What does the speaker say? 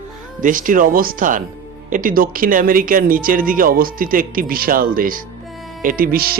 দেশটির অবস্থান, এটি দক্ষিণ আমেরিকার নিচের দিকে অবস্থিত একটি বিশাল দেশ। এটি বিশ্বের